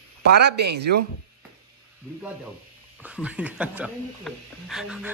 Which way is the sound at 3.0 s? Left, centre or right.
Centre.